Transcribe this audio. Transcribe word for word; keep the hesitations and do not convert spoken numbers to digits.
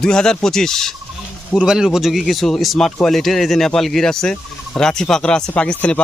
দুই হাজার পঁচিশ কুরবানির উপযোগী কিছু স্মার্ট কোয়ালিটির এই যে নেপাল গির আছে, রাথি পাকড়া আছে, পাকিস্তানি।